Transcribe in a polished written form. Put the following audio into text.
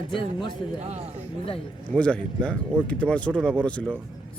যে মরছে যে মুজাহিদ। মুজাহিদ না? ও কি তোমার ছোট না বড় ছিল?